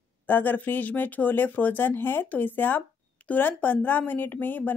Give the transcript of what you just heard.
अगर फ्रिज में छोले फ्रोज़न है तो इसे आप तुरंत 15 मिनट में ही बना।